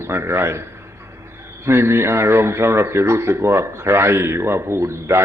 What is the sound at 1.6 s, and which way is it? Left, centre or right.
Speech, right.